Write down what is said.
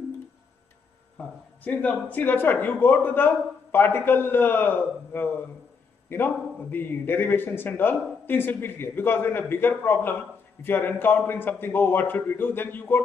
See, that's what you go to the particle, the derivations and all, things will be clear. Because in a bigger problem, if you are encountering something, oh, what should we do? Then you go.